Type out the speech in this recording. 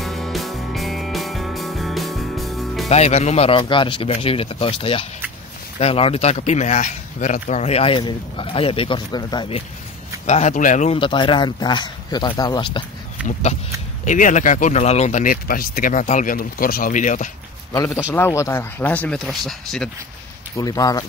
Päivän numero on 20.11. ja täällä on nyt aika pimeää verrattuna noihin aiempiin Korson päiviin. Vähän tulee lunta tai räntää, jotain tällaista, mutta ei vieläkään kunnolla lunta niin, että pääsisi tekemään talvi on tullut Korsoon videota. Me olimme tuossa lauantaina Länsimetrossa, siitä tuli.